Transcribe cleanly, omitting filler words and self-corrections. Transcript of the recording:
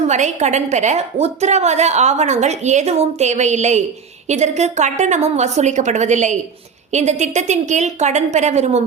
வரை கடன் பெற உத்தரவாத ஆவணங்கள் எதுவும் தேவையில்லை. இதற்கு கட்டணமும் வசூலிக்கப்படுவதில்லை. இந்த திட்டத்தின் கீழ் கடன் பெற விரும்பும்.